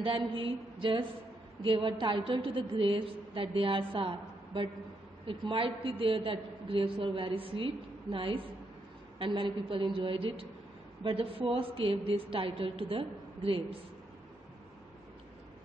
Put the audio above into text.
Then he just gave a title to the grapes that they are sour, but it might be there that grapes were very sweet, nice, and many people enjoyed it. But the first gave this title to the grapes.